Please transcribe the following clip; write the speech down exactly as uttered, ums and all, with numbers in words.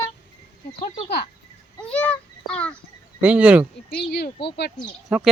કે ખોટું કા? પિંજરું. એ પિંજરું પોપટનું. શું?